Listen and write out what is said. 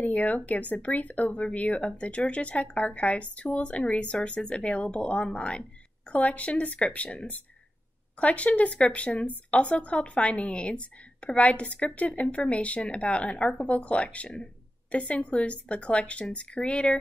Video gives a brief overview of the Georgia Tech Archives tools and resources available online. Collection descriptions. Collection descriptions, also called finding aids, provide descriptive information about an archival collection. This includes the collection's creator,